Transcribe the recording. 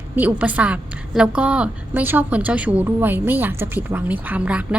มีอุปสรรค แล้วก็ไม่ชอบคนเจ้าชู้ด้วย ไม่อยากจะผิดหวังในความรักนะ